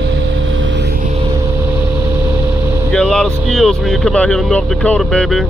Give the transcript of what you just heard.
You get a lot of skills when you come out here to North Dakota, baby.